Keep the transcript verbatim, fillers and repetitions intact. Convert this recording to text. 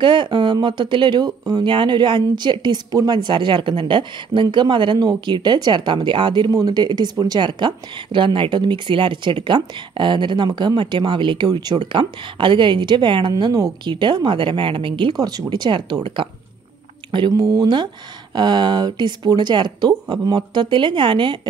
മൊത്തത്തിലൊരു ഞാനൊരു അഞ്ച് ടീസ്പൂൺ പഞ്ചസാര ചേർക്കുന്നുണ്ട്. നിങ്ങൾക്ക് മധുരം നോക്കിയിട്ട് ചേർത്താൽ മതി. ആദ്യം ഒരു മൂന്ന് ടീസ്പൂൺ ചേർക്കാം. നന്നായിട്ടൊന്ന് മിക്സിയിൽ അരച്ചെടുക്കാം. എന്നിട്ട് നമുക്ക് മറ്റേ മാവിലേക്ക് ഒഴിച്ചു കൊടുക്കാം. അത് കഴിഞ്ഞിട്ട് വേണമെന്ന് നോക്കിയിട്ട് മധുരം വേണമെങ്കിൽ കുറച്ചും കൂടി ചേർത്ത് കൊടുക്കാം. ഒരു മൂന്ന് ടീസ്പൂണ് ചേർത്തു. അപ്പോൾ മൊത്തത്തിൽ ഞാൻ